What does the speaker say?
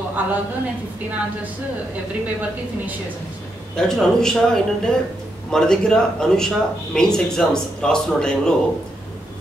అలాగా నేను 15 answers every పేపర్కి ఫినిష్ చేశాను సార్. యాక్చువల్ అనూష ఏంటంటే మన దగ్గర అనూష మెయిన్స్ ఎగ్జామ్స్ రాస్తున్న టైంలో.